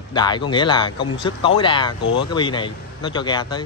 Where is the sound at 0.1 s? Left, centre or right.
Centre.